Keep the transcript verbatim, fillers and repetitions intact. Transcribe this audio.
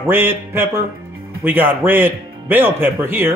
Red pepper. We got red bell pepper here.